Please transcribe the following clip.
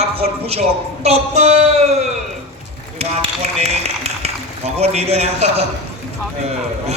คนผู้ชมตบมือ พี่พานงวดนี้ ของงวดนี้ด้วยนะ เออ